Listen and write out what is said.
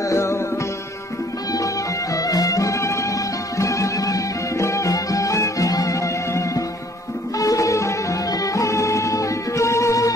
(no speech)